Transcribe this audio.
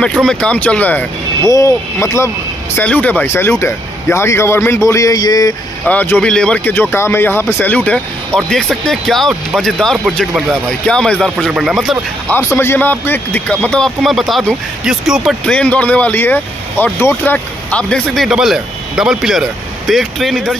Metro में काम चल रहा है वो मतलब सैल्यूट है भाई, सैल्यूट है। यहाँ की गवर्नमेंट बोली है ये जो भी लेबर के जो काम है यहाँ पे सैल्यूट है। और देख सकते हैं क्या मज़ेदार प्रोजेक्ट बन रहा है भाई, क्या मज़ेदार प्रोजेक्ट बन रहा है। मतलब आप समझिए, मैं आपको एक दिक्कत मतलब आपको मैं बता दूं कि इसके ऊपर ट्रेन दौड़ने वाली है और दो ट्रैक आप देख सकते हैं डबल है, डबल पिलर है, तो एक ट्रेन इधर।